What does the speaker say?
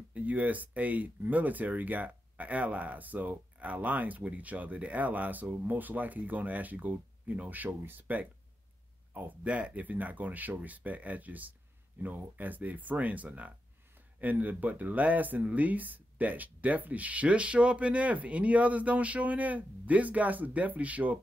USA military got allies, so alliance with each other, the allies. So most likely he's going to actually go, you know, show respect off that if he's not going to show respect as just, you know, as their friends or not. But the last and least that definitely should show up in there, if any others don't show in there, this guy should definitely show up.